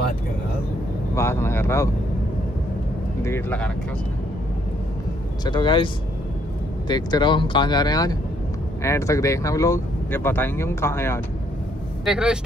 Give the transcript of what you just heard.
बात कर रहा हूँ। बात ना कर रहा हूँ, डेट लगा रखे उसने। चलो गाइस देखते रहो हम कहाँ जा रहे हैं आज, एंड तक देखना व्लॉग, जब बताएंगे हम कहाँ हैं आज। देख रहे हो।